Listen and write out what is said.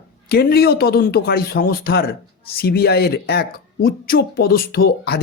কেন্দ্রীয় তদন্তকারী সংস্থার সিবিআইয়ের এক উচ্চ পদস্থ।